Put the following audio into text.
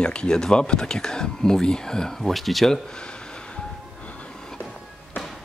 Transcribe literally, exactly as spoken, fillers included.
Jak jedwab, tak jak mówi właściciel.